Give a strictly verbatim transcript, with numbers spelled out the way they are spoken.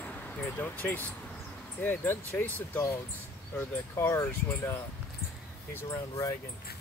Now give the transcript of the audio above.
Yeah, don't chase. Yeah, he doesn't chase the dogs or the cars when uh, he's around Reagan.